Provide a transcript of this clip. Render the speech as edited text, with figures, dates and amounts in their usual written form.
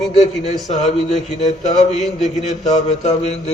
দেখি নাই, সাহাবী দেখি নাই, তাবিঈন দেখি নাই, তাবে তাবিঈন।